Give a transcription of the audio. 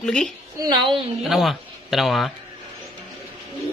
Lagi. Naong. Tanawa. Tanawa.